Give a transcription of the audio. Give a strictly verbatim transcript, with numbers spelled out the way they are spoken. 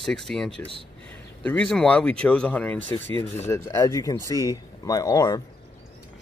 sixty inches. The reason why we chose a hundred sixty inches is, as you can see, my arm.